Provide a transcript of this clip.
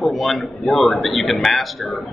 One word that you can master.